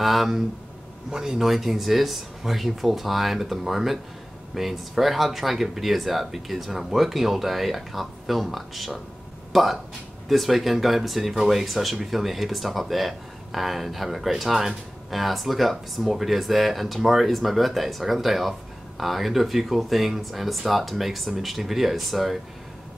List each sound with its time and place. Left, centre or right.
0.0 s speech: centre
1.1 s speech: centre